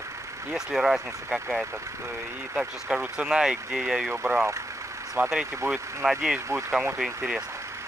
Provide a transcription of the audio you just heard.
Есть ли разница какая-то. И также скажу цена и где я ее брал. Смотрите, будет, надеюсь, будет кому-то интересно.